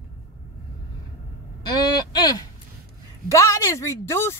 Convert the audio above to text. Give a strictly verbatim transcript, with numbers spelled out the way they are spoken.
Mm-mm. God is reducing.